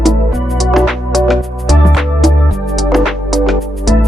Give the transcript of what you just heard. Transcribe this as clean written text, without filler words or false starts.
(no speech)